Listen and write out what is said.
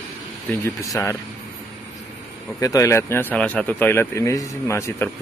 Tinggi besar. Oke, toiletnya, salah satu toilet ini masih terbuka.